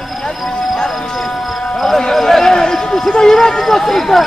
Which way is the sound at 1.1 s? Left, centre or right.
Centre.